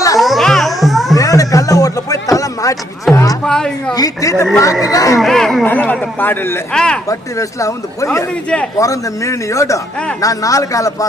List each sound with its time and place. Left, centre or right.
0.2 s music: centre
1.1 s a sound: left
3.1 s music: centre
3.4 s speech: centre
3.9 s speech: left
5.2 s speech: centre
5.6 s speech: left
6.7 s speech: centre
7.1 s speech: left